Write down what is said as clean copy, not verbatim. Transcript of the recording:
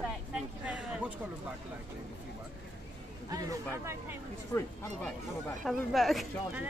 Thank you very much. What's got a bag like the free bag? Give you a little bag. I'm okay with It's free. Have a bag. Have a bag. Have a bag. Charge you.